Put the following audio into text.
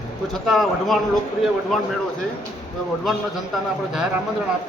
તો છતાં વઢવાણ લોકપ્રિય વઢવાણ મેળો છે, તો વઢવાણના જનતાને આપણે જાહેર આમંત્રણ આપીએ.